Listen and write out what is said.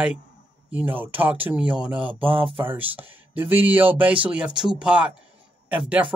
You know, talk to me on Bum first. The video basically of Tupac, of Death.